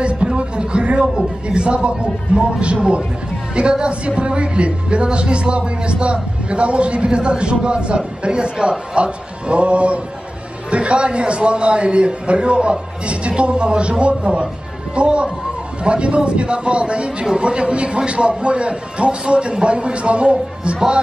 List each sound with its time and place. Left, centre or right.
0.4 s a man's voice: right